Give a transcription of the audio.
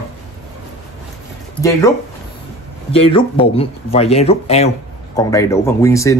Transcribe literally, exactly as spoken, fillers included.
Dây rút, dây rút bụng và dây rút eo còn đầy đủ và nguyên xin.